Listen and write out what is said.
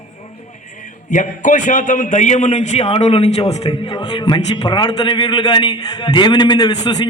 ఎక్కువ శాతం దయ్యము నుంచి ఆడోళ్ళ నుంచి వస్తాయి. మంచి ప్రార్థన వీరులు కానీ దేవుని మీద విశ్వసించి.